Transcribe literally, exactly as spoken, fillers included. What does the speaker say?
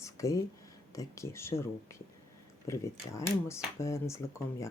Мазки такі широкі. Привітаємось пензликом, як.